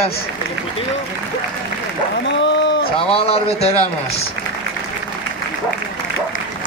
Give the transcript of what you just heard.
Chavalas veteranas.